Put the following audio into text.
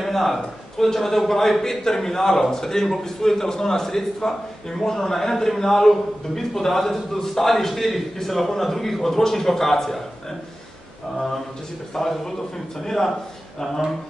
Terminal. Tako da, če imate v uporabi pet terminalov, s katerimi popisujete osnovna sredstva, je možno na enem terminalu dobiti podatke tudi od ostalih štirih, ki so lahko na drugih odročnih lokacijah. Ne. Če si predstavljate, kako to funkcionira.